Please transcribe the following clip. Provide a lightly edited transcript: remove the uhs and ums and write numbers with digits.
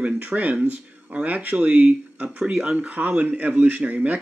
Trends are actually a pretty uncommon evolutionary